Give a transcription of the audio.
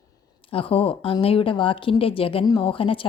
അഹോ, അങ്ങയുടെ വാക്കിന്റെ ജഗന്മോഹന.